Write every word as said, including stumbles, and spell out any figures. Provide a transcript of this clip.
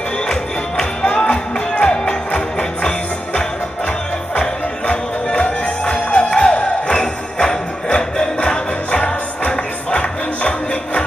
Jetzt ist der Teufel los. Hütten, Hütten, das warten schon die.